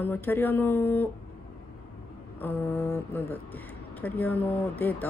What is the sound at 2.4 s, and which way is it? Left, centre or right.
Speech, centre.